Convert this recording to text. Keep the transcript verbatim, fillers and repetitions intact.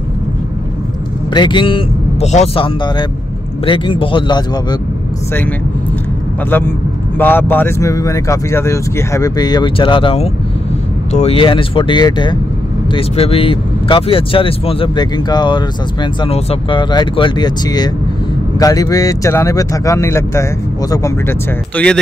Breaking बहुत शानदार है, ब्रेकिंग बहुत लाजवाब है सही में। मतलब बा, बारिश में भी मैंने काफ़ी ज़्यादा यूज़ की, हाईवे पे ही अभी चला रहा हूँ। तो ये N H forty eight है, तो इस पर भी काफ़ी अच्छा रिस्पॉन्स है ब्रेकिंग का और सस्पेंशन वो सब का, राइड क्वालिटी अच्छी है, गाड़ी पे चलाने पे थकान नहीं लगता है, वो सब कंप्लीट अच्छा है। तो ये।